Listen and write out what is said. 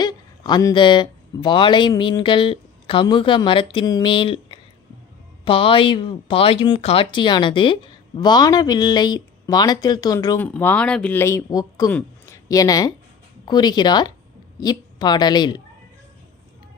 அந்த வாளை மீன்கள் கமுக மரத்தின் மேல் பாயும் காட்சியானது வானவில்லை, வானத்தில் தோன்றும் வானவில்லை ஒக்கும் என கூறுகிறார் இப்பாடலில்.